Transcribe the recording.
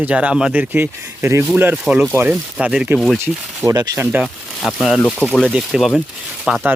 যারা আমাদেরকে regular follow করেন তাদেরকে বলছি, প্রোডাকশানটা আপনারা লক্ষ্য করলে দেখতে পাবেন পাতার।